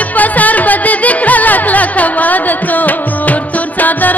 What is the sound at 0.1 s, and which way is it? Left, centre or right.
Music, left.